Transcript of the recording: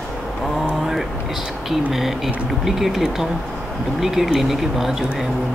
और इसकी मैं एक डुप्लीकेट लेता हूँ। डुप्लीकेट लेने के बाद जो है वो।